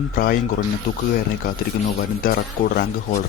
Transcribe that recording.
പ്രായം കുറഞ്ഞ തൂക്കുകയറിനെ കാത്തിരിക്കുന്നു വനിതാ record rank holder.